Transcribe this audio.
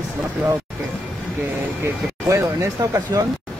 lo más privado que puedo. En esta ocasión,